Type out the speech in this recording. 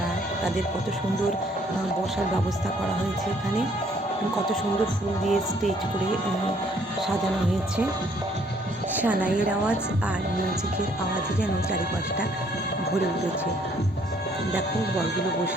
তাদের কত সুন্দর বসার ব্যবস্থা করা হয়েছে এখানে, কত সুন্দর ফুল দিয়ে স্টেজ করে সাজানো হয়েছে। সানাইয়ের আওয়াজ আর মিউজিকের আওয়াজে যেন চারিপাশটা ভরে উঠেছে। দেখো বরগুলো বসে।